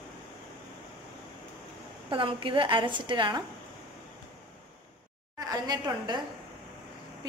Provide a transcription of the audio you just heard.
അപ്പം നമുക്കിത് അരച്ചിട്ട് കാണാം. അരഞ്ഞിട്ടുണ്ട്.